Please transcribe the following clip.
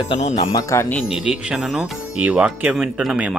నమ్మకాన్ని, నిరీక్షణను ఈ వాక్యం వింటున్న మేము.